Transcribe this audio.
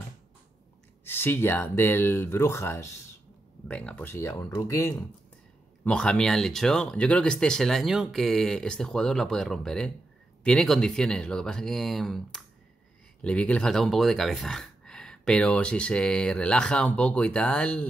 Silla del Brujas. Venga, pues silla, un rookie. Mohamed Lechó. Yo creo que este es el año que este jugador la puede romper, ¿eh? Tiene condiciones, lo que pasa que le vi que le faltaba un poco de cabeza. Pero si se relaja un poco y tal,